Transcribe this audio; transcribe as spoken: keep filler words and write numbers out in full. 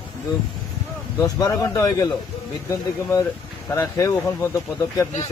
কিন্তু দশ বারো ঘন্টা হয়ে গেল, বিদ্যুৎ নিগমের তারা কেউ এখন পর্যন্ত পদক্ষেপ নিচ্ছে।